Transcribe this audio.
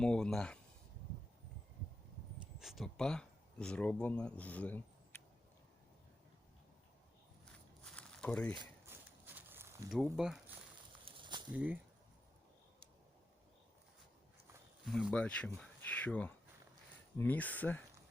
Мовна стопа зроблена з кори дуба, і ми бачимо, що місце.